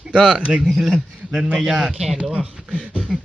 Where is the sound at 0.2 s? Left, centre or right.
Centre.